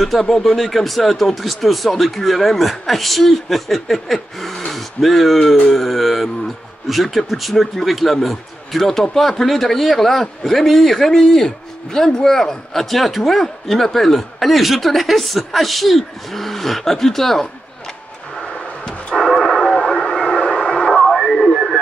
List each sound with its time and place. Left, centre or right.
0.0 s a man's voice: centre
18.4 s a sound: centre
19.2 s radio: centre